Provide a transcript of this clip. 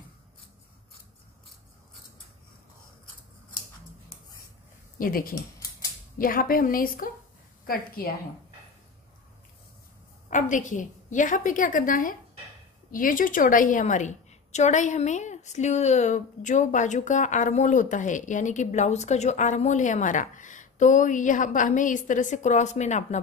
ये देखिए यहाँ पे हमने इसको कट किया है। अब देखिए यहाँ पे क्या करना है, ये जो चौड़ाई है हमारी, चौड़ाई हमें स्लीव जो बाजू का आर्मोल होता है यानी कि ब्लाउज का जो आर्मोल है हमारा, तो यह हमें इस तरह से क्रॉस में नापना।